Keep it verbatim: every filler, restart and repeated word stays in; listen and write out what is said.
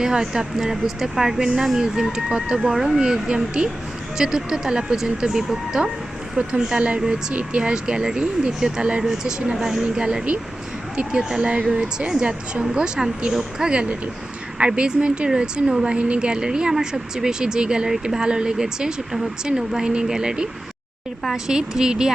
হয়তো আপনারা বুঝতে পারবেন না মিউজিয়ামটি কত বড়। মিউজিয়ামটি চতুর্থ তলা পর্যন্ত বিভক্ত। প্রথম তলায় রয়েছে ইতিহাস গ্যালারি, দ্বিতীয় তলায় রয়েছে সেনাবাহিনী গ্যালারি, তৃতীয় তলায় রয়েছে জাতিসংঘ শান্তিরক্ষা গ্যালারি, আর বেসমেন্টে রয়েছে নৌবাহিনী গ্যালারি। আমার সবচেয়ে বেশি যে গ্যালারিটি ভালো লেগেছে সেটা হচ্ছে নৌবাহিনী গ্যালারি। এর পাশেই থ্রি ডি।